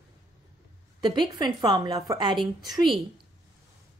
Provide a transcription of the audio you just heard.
The big friend formula for adding 3.